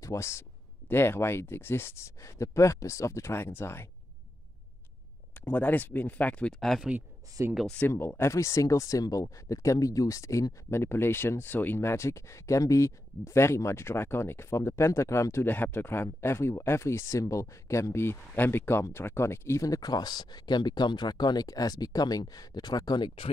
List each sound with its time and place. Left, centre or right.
0.0 s speech: left
5.4 s speech: left
6.6 s speech: centre
7.6 s speech: centre
7.9 s speech: left
10.7 s speech: left
15.5 s speech: left